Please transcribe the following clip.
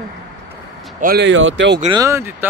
Olha aí, ó, hotel grande e tal.